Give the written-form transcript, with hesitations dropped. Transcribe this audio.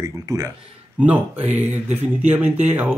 Agricultura. No, definitivamente.